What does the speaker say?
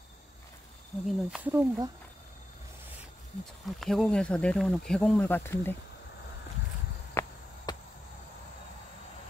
여기는 수로인가? 저 계곡에서 내려오는 계곡물 같은데.